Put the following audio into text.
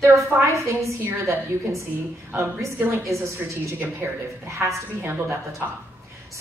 There are 5 things here that you can see. Reskilling is a strategic imperative. It has to be handled at the top.